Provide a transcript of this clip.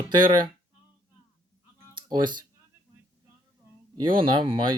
4. Ось. І вона має.